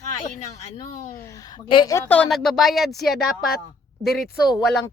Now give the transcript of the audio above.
Kain ng ano. Eh ito, nagbabayad siya dapat diretso, walang.